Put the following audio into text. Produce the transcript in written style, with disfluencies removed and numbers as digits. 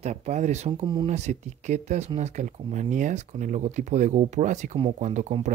Está padre, son como unas etiquetas, unas calcomanías con el logotipo de GoPro, así como cuando compras.